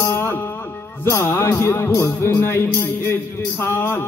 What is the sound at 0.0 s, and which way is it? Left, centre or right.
Music, left.